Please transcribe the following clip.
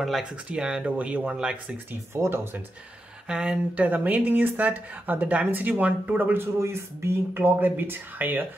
1,60,000 and over here 1,64,000. And the main thing is that the Dimensity 1200 is being clocked a bit higher.